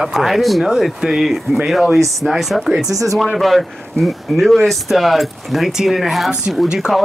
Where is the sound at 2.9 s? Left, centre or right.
Right.